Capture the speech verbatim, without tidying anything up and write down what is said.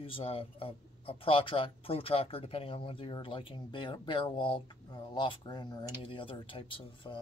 Use a, a, a protract, protractor depending on whether you're liking Baerwald, uh, Lofgren, or any of the other types of uh,